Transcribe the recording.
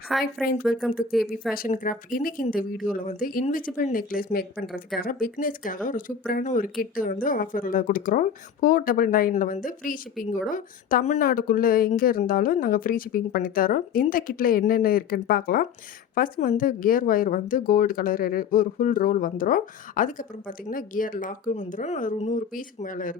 Hi friends, welcome to KB Fashion Craft. இன்றைக்கி இந்த வீடியோவில் வந்து invisible necklace make பண்ணுறதுக்காக பிக்னஸ்க்காக ஒரு சூப்பரான ஒரு கிட்டு வந்து ஆஃபரில் கொடுக்குறோம். 499 வந்து ஃப்ரீ ஷிப்பிங்கோட தமிழ்நாடுக்குள்ளே எங்கே இருந்தாலும் நாங்கள் ஃப்ரீ ஷிப்பிங் பண்ணித்தரோம். இந்த கிட்டில் என்னென்ன இருக்குன்னு பார்க்கலாம். ஃபஸ்ட் வந்து கியர் ஒயர் வந்து கோல்டு கலர் ஒரு ஃபுல் ரோல் வந்துடும். அதுக்கப்புறம் பார்த்திங்கன்னா கியர் லாக்கும் வந்துடும். ஒரு 100 பீஸுக்கு மேலே இருக்கும்.